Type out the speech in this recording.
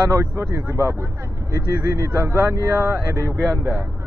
No, it's not in Zimbabwe. It is in Tanzania and Uganda.